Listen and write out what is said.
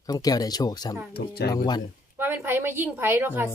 คำแก้วได้โชคซ้ำ ค่ะ ตกใจ รางวัล ว่าเป็นไผมายิงไผเนาะค่ะ